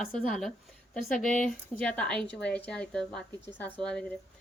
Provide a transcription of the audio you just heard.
असं झालं. तर सगळे जे आता आईच्या वयाचे आहेत, बाकीचे सासवा वगैरे.